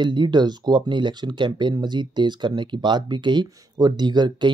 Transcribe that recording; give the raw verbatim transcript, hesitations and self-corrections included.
Leaders को अपनी election campaign मज़ीद तेज़ करने की बात भी कही और दीगर कई।